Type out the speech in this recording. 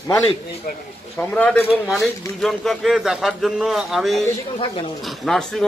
মানিক, সম্রাট এবং মানিক দুজনকে দেখার জন্য আমি নার্সিং।